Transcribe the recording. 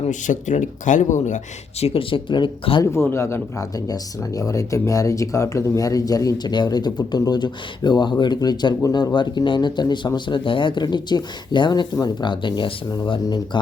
శక్తులని కాలిపోవునుగా, చీకటి శక్తులని కాలిపోవునుగా కానీ ప్రార్థన చేస్తున్నాను. ఎవరైతే మ్యారేజ్ కావట్లేదు మ్యారేజ్ జరిగించండి. ఎవరైతే పుట్టినరోజు వివాహ వేడుకలు జరుపుకున్నారో వారికి నేను తండ్రి సమస్యల దయాకరణించి లేవనెత్తమని ప్రార్థన చేస్తున్నాను. వారిని నేను.